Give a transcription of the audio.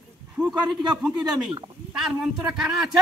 ଫୁ କରି ଟିକେ ଫୁଙ୍କି ଦେମି। ତାର ମନ୍ତ୍ର କାଣା ଅଛେ?